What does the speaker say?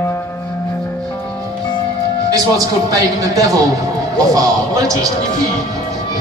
This one's called Baby the Devil off our latest EP.